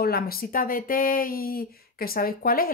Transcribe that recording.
La mesita de té y que sabéis cuál es,